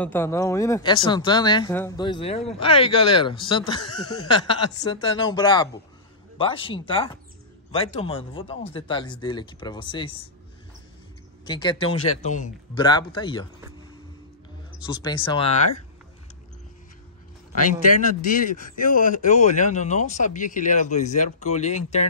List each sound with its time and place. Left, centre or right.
0.0 s speech: centre
11.4 s speech: centre
14.8 s speech: centre
18.3 s speech: left